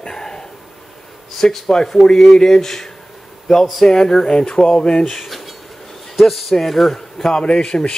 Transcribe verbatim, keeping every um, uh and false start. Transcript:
six by forty-eight inch belt sander and twelve inch disc sander combination machine.